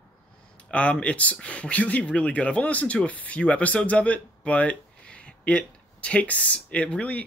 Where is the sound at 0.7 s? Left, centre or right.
Left.